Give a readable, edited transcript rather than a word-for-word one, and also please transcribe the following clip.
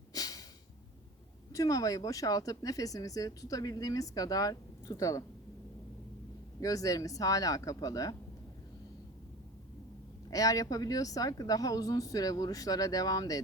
Tüm havayı boşaltıp nefesimizi tutabildiğimiz kadar tutalım. Gözlerimiz hala kapalı. Eğer yapabiliyorsak daha uzun süre vuruşlara devam da.